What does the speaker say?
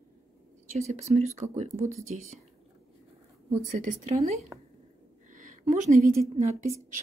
Сейчас я посмотрю, с какой. Вот здесь. Вот с этой стороны можно видеть надпись.